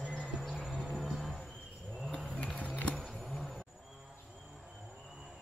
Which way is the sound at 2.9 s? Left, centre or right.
Centre.